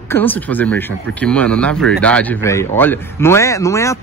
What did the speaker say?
Canso de fazer merchan, porque, mano, na verdade, velho, olha, não é à